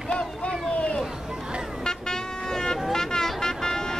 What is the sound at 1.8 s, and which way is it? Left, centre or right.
Vehicle, left.